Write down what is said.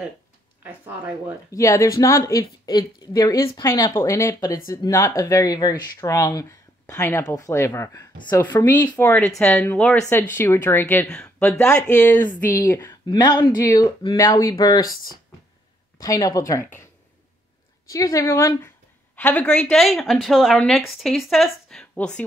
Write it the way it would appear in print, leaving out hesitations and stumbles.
That I thought I would. Yeah, there's not, there is pineapple in it, but it's not a very, very strong pineapple flavor. So for me, 4 out of 10. Laura said she would drink it, but that is the Mountain Dew Maui Burst pineapple drink. Cheers, everyone. Have a great day. Until our next taste test, we'll see.